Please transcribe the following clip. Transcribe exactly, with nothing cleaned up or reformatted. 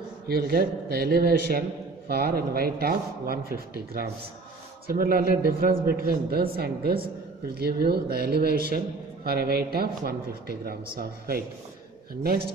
You will get the elevation for a weight of one hundred fifty grams. Similarly, difference between this and this will give you the elevation for a weight of one hundred fifty grams of weight. And next.